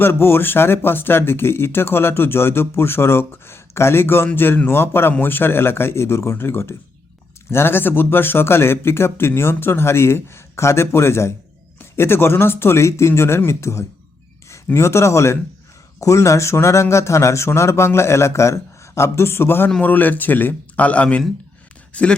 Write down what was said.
ভোর 5:30টার দিকে ইটাখোলা টু জয়দেবপুর সড়ক কালীগঞ্জের নোয়াপাড়া মহিষার এলাকায় এই দুর্ঘটনাটি ঘটে। জানা গেছে, বুধবার সকালে পিকআপটি নিয়ন্ত্রণ হারিয়ে খাদে পড়ে যায়। এতে ঘটনাস্থলেই তিনজনের মৃত্যু হয়। নিহতরা হলেন খুলনার সোনাডাঙ্গা থানার সোনার বাংলা এলাকার আব্দুস সুবাহান মোড়লের ছেলে আল আমিন, সিলেট।